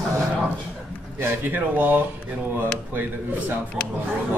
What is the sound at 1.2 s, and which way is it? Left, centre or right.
Speech, right.